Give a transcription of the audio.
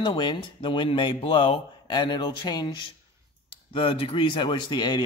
In the wind may blow, and it'll change the degrees at which the